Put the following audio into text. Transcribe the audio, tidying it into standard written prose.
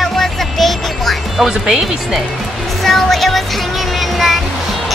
It was a baby one. Oh, it was a baby snake. So it was hanging and then